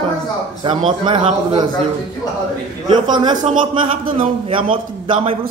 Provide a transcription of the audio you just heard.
É a moto mais rápida do Brasil. E eu falo, não é só a moto mais rápida não, é a moto que dá mais velocidade.